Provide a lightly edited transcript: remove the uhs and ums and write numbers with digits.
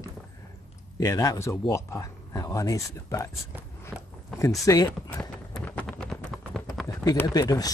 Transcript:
Yeah, that was a whopper, that one is, but you can see it. Give it a bit of a